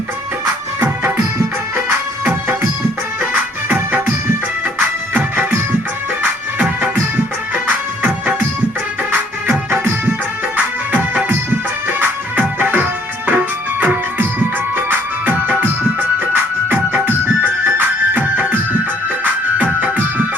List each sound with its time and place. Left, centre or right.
3.2 s music: right
9.5 s music: right
10.9 s music: right